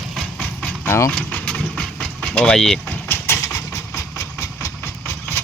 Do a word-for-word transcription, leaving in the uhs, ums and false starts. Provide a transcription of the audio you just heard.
เอา บ่ไหวอีก